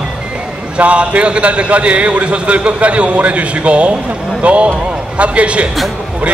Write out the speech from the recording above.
자, 대회가 끝날 때까지 우리 선수들 끝까지 응원해 주시고 또 함께해 주신 우리.